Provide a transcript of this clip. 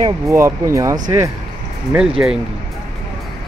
वो आपको यहाँ से मिल जाएंगी।